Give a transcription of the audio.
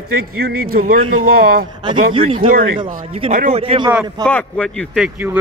I think you need to learn the law about recording. I think you need to learn the law. You can record anyone in public. I don't give a fuck what you think, you little.